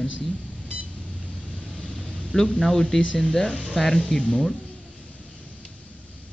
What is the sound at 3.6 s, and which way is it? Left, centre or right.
Speech, centre.